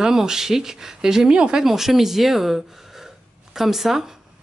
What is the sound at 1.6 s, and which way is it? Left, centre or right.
Speech, centre.